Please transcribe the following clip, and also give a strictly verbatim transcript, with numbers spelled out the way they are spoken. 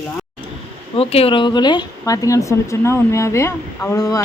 Okay உறவுகளே, பார்த்தீங்கன்னு சொல்லி சொன்னால் உண்மையாகவே அவ்வளோ.